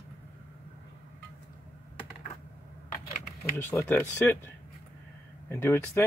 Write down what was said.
We'll just let that sit and do its thing.